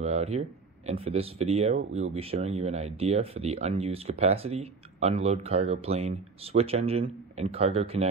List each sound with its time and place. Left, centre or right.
0.0 s speech: right
1.8 s speech: right
2.1 s speech: right